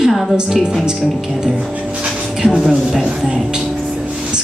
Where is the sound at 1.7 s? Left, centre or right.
Right.